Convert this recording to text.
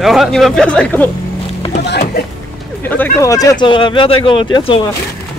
好了，你们不要再跟我，不要再跟我这样走了，不要再跟我这样走了。